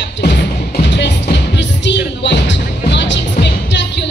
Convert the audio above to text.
Captains, dressed in pristine white, marching spectacular.